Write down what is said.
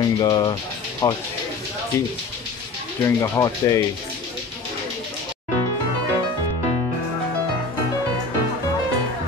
During the hot heat, during the hot day.